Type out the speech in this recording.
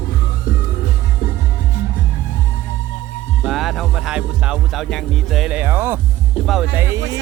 บาดเฮามาถ่ายผู้สาว ผู้สาวย่างหนีเฉยเลย เอ้า จะเฝ้าใส่